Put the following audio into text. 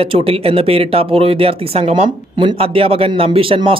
ചോട്ടിൽ എന്ന് പേരിട്ട പൂർവ്വ വിദ്യാർത്ഥി സംഗമം മുൻ അധ്യാപകൻ നമ്പീശൻ.